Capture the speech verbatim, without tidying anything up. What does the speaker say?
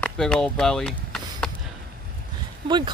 Big old belly. What